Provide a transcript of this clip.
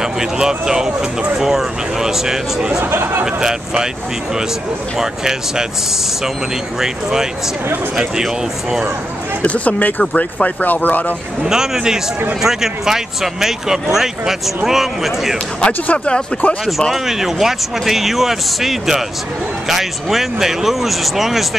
And we'd love to open the Forum in Los Angeles with that fight because Marquez had so many great fights at the old Forum. Is this a make or break fight for Alvarado? None of these friggin' fights are make or break. What's wrong with you? I just have to ask the question, Bob. What's wrong with you? Watch what the UFC does. Guys win, they lose, as long as they